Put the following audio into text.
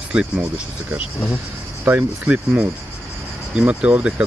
Sleep mode, što se kaže. Taj sleep mode imate ovde.